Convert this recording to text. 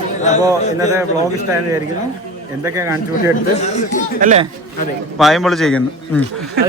അപ്പോൾ ഇന്നത്തെ വ്ളോഗ് ഇഷ്ടമായെന്ന് വിചാരിക്കുന്നു. എന്തൊക്കെയാ കാണിച്ചു കൂട്ടി എടുത്ത് അല്ലേ? പായം പൊളിച്ചേക്കുന്നു.